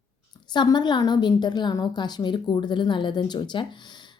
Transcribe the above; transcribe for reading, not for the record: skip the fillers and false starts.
സമ്മറിലാണോ വിന്ററിലാണോ കാശ്മീർ കൂടുതൽ നല്ലതെന്ന് ചോദിച്ചാൽ,